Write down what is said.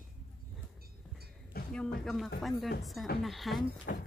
Yung mag-ama ko andun sa unahan.